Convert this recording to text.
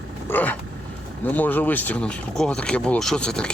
Не можу вистігнути. У кого таке було? Що це таке?